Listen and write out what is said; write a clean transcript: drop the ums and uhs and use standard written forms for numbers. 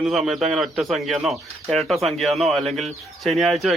സമയത്ത് അങ്ങനെ ഒറ്റ സംഖ്യന്നോ ഇരട്ട സംഖ്യന്നോ അല്ലെങ്കിൽ ശനിയാഴ്ച.